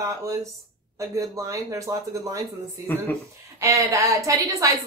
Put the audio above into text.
Thought was a good line. There's lots of good lines in this season. And Teddy decides